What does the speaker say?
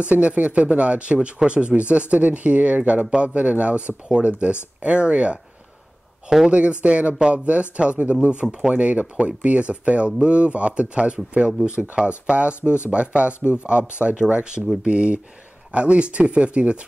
Significant Fibonacci, which of course was resisted in here, got above it, and now supported this area. Holding and staying above this tells me the move from point A to point B is a failed move. Oftentimes, when failed moves can cause fast moves, so my fast move upside direction would be at least 250 to